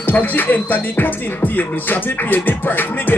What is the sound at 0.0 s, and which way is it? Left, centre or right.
Music, left.